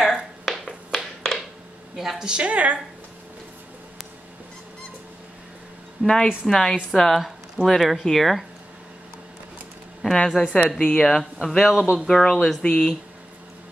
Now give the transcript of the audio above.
You have to share. Nice, nice litter here. And as I said, the available girl is the